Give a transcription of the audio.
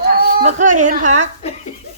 บ่เคยเห็นผัก